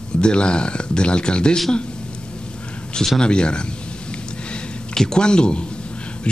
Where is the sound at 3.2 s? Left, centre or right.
Left.